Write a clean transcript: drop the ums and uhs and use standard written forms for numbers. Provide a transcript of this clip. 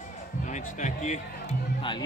Então a gente tá aqui, tá ali.